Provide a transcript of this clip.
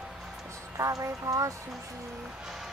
Strawberry sushi.